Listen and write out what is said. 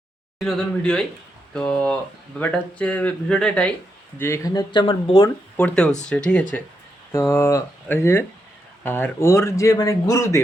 নতুন ভিডিওই। তো ব্যাপারটা হচ্ছে, ভিডিওটা এটাই যে এখানে হচ্ছে আমার বোন পড়তে বসছে, ঠিক আছে? তো এই যে, আর ওর যে মানে গুরুদেব।